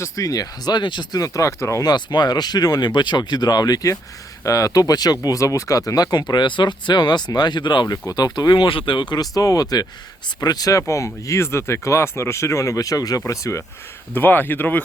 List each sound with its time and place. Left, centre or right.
0.0 s speech: left
1.2 s speech: left
1.8 s speech: left
8.0 s speech: left
9.3 s speech: left
14.1 s speech: left